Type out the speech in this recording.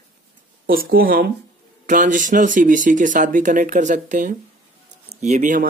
उसको हम transitional CBC के साथ भी कनेक्ट कर सकते हैं। ये भी हमारा।